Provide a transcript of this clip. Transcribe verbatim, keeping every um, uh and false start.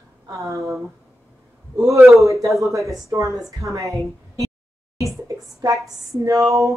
Um, ooh, it does look like a storm is coming. Expect snow.